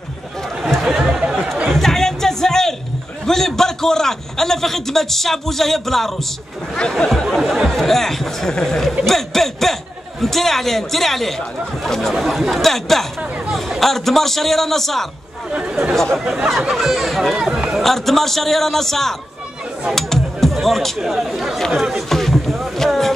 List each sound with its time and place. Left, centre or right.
0.8 s a sound: centre
1.7 s music: centre
3.3 s a man's voice: centre
7.2 s a man's voice: centre
15.5 s speech: centre
16.4 s speech: centre
17.5 s speech: centre
17.7 s speech: centre
22.1 s rowboat: centre